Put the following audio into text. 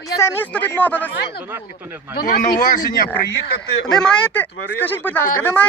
Все місто відмовилося. До нас ніхто не знає. Повноваження приїхати. Ви маєте, тварину скажіть, будь ласка, ви маєте.